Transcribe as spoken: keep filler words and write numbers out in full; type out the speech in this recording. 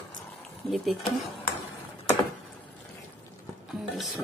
ये देखें।